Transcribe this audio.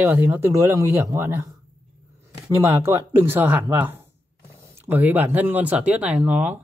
Vào thì nó tương đối là nguy hiểm các bạn nhé. Nhưng mà các bạn đừng sờ hẳn vào, bởi vì bản thân con xả tiết này nó.